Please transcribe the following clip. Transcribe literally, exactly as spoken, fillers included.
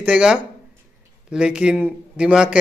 जीतेगा, लेकिन दिमाग।